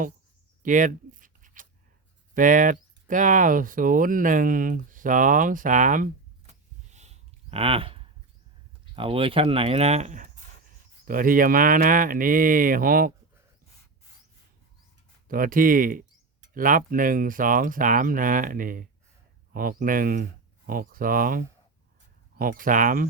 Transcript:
6 7 8 9 0 1 2 3เอาเวอร์ชันไหนนะ ตัวที่จะมานะ นี่6ตัวที่รับ1 2 3นะ นี่61 62 63